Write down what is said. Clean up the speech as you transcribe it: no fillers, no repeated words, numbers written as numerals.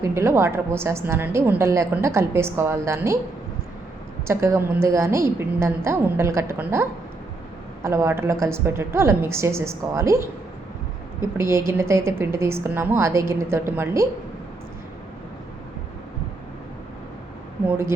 పిండిలో వాటర్ పోసేస్తున్నానండి. ఉండలు లేకుండా కలిపేసుకోవాలి దాన్ని. చక్కగా ముందుగానే ఈ పిండి అంతా ఉండలు కట్టకుండా అలా వాటర్లో కలిసిపెట్టేట్టు అలా మిక్స్ చేసేసుకోవాలి. ఇప్పుడు ఏ గిన్నెతో అయితే పిండి తీసుకున్నామో అదే గిన్నెతోటి మళ్ళీ 3